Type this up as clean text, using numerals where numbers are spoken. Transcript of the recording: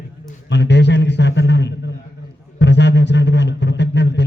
మన దేశానికి స్వాతంత్రం ప్రసాదించినందుకు వాళ్ళు కృతజ్ఞతలు.